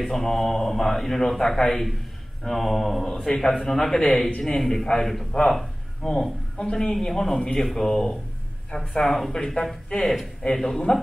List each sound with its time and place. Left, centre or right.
0.0 s a man's voice: centre
1.7 s mantra: centre
3.1 s a man's voice: centre
5.5 s a sound: centre
6.6 s a man's voice: centre
8.7 s mantra: centre
9.3 s a man's voice: centre